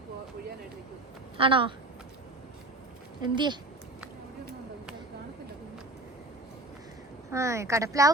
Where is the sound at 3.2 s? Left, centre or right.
Centre.